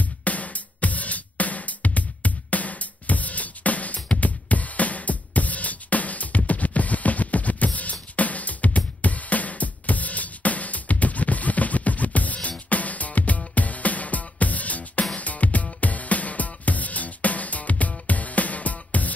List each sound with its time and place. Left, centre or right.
0.0 s music: left